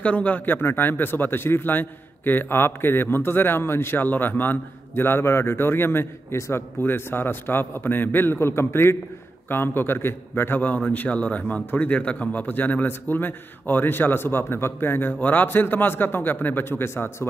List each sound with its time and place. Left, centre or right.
0.0 s a man's voice: centre